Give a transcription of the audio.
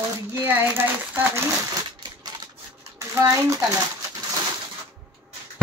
और ये आएगा इसका भाई वाइन कलर।